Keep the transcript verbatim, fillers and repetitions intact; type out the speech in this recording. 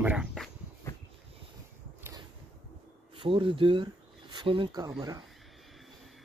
Voor de deur van een camera.